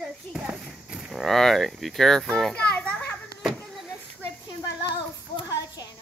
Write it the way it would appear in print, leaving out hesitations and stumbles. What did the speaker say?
She goes. All right, be careful. Guys, I'll have a link in the description below for her channel.